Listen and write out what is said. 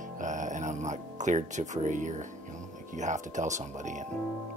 And I'm not cleared to for a year. You know, like you have to tell somebody. And.